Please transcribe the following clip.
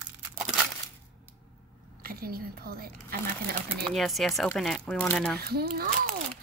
I didn't even pull it. I'm not gonna open it. Yes, yes, open it. We want to know. No.